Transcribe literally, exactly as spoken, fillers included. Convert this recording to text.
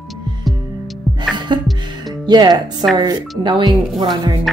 Yeah, so knowing what I know now,